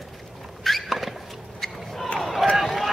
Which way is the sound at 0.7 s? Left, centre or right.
Centre.